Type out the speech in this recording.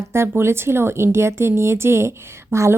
Doctor বলেছিল ইন্ডিয়াতে নিয়ে যেয়ে ভালো।